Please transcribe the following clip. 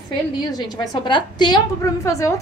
Feliz, gente. Vai sobrar tempo pra mim fazer outra.